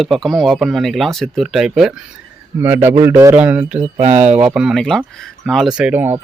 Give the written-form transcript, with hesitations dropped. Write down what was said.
பக்கமும் ஓப்பன் பண்ணிக்கலாம். Chittoor type double டோரும் open பண்ணிக்கலாம். நாலு சைடும் ஓப்பன்.